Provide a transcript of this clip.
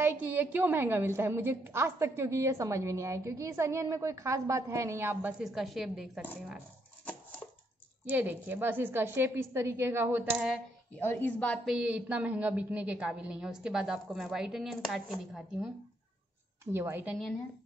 है कि ये क्यों महंगा मिलता है, मुझे आज तक क्योंकि ये समझ में नहीं आया, क्योंकि इस अनियन में कोई ख़ास बात है नहीं। आप बस इसका शेप देख सकते हैं, आप ये देखिए, बस इसका शेप इस तरीके का होता है और इस बात पे ये इतना महंगा बिकने के काबिल नहीं है। उसके बाद आपको मैं वाइट अनियन काट के दिखाती हूँ। ये वाइट अनियन है।